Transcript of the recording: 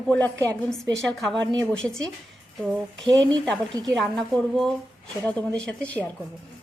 উপলক্ষে একদম স্পেশাল খাবার নিয়ে বসেছি, তো খেয়ে নিই, তারপর কী কী রান্না করব সেটাও তোমাদের সাথে শেয়ার করব।